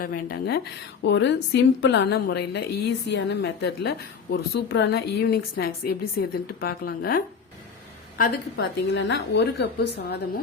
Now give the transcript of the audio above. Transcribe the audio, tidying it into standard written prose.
வேண்டாங்க. ஒரு சிம்பிளான முறையில் ஈஸியான மெத்தடில் ஒரு சூப்பரான ஈவினிங் ஸ்நாக்ஸ் எப்படி செய்யுதுன்ட்டு பார்க்கலாங்க. அதுக்கு பார்த்தீங்கன்னா ஒரு கப்பு சாதமும்